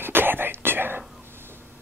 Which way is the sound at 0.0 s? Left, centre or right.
Right.